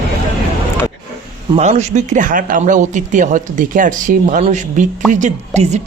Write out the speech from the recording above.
মানুষ বিক্রি হাট আমরা অতীতে হয়তো দেখে আসছি। মানুষ বিক্রির যে ডিজিটাল।